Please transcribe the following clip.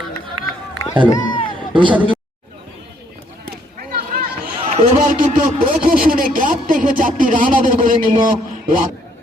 Hello, এর সাথে এবার কিন্তু দেখে শুনে গ্যাপ দেখে 4টি রান আদায় করে নিল।